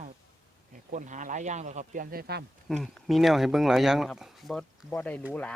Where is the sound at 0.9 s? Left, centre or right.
Right.